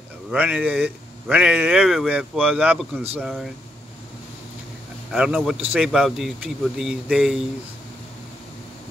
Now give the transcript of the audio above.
Running it everywhere as far as I'm concerned. I don't know what to say about these people these days.